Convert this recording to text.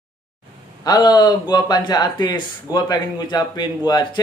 Halo, gua Panca Atis. Gua pengen ngucapin buat.